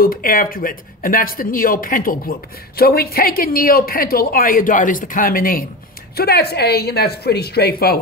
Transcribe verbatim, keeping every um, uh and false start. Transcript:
After it, and that's the neopentyl group. So we take a neopentyl iodide as the common name. So that's A, and that's pretty straightforward.